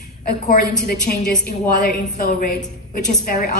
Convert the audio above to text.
according to the changes in water inflow rate, which is very